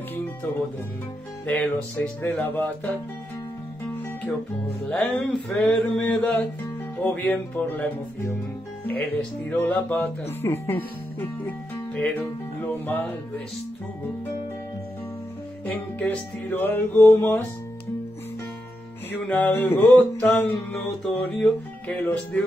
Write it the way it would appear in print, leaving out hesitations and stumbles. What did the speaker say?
Quinto botón de los seis de la bata, que o por la enfermedad o bien por la emoción, él estiró la pata. Pero lo malo estuvo en que estiró algo más, y un algo tan notorio que los de